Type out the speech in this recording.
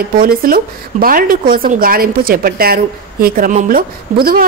పోలీసులు బాలుడి కోసం గాలింపు చేపట్టారు. ఈ క్రమంలో బుధవారం